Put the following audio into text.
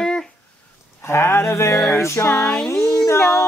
Had a very shiny nose.